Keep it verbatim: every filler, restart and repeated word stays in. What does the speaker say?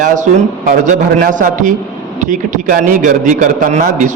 असून अर्ज भरण्यासाठी ठिकठिकाणी गर्दी करताना दिसून.